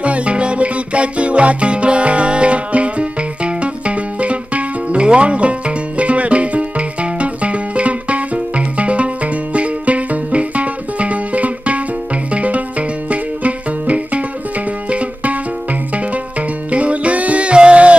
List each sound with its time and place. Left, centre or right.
0.0 s music: right